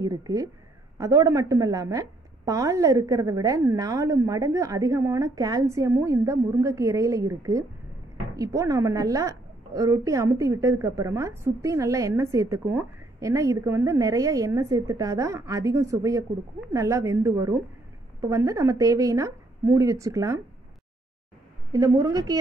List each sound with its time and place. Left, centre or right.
0.0 s a woman's voice: centre
21.7 s a woman's voice: centre